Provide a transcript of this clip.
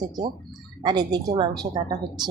থেকে। আর এদিকে মাংস কাটা হচ্ছে।